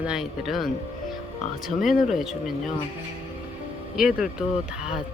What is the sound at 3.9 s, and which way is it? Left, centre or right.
Speech, centre.